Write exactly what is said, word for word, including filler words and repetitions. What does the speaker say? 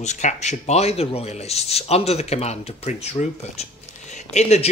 Was captured by the Royalists under the command of Prince Rupert. In the